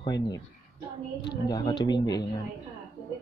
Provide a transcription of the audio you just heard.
ค่อยหนีบ น้ำยาก็จะวิ่งไปเองครับ